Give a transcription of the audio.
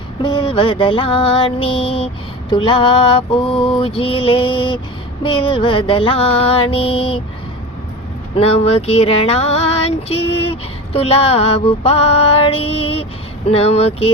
बिल्वदलानी, तुला पूजिले बिल्वदलानी. नवकिरणांची तुला भूपाळी.